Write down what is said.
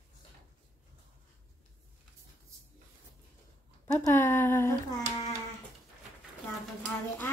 Bye bye. Bye bye.